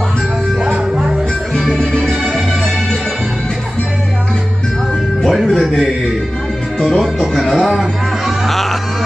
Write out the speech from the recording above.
Bueno, y desde Toronto, Canadá.